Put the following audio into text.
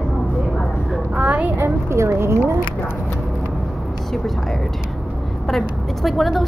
I am feeling super tired, but it's like one of those